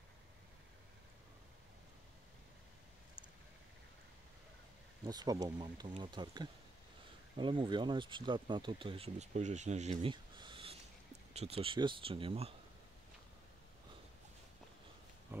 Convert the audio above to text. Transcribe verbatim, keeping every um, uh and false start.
No słabą mam tą latarkę, ale mówię, ona jest przydatna tutaj, żeby spojrzeć na ziemi, czy coś jest, czy nie ma.